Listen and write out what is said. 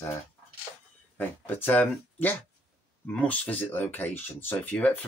thing. But yeah, must visit location. So if you're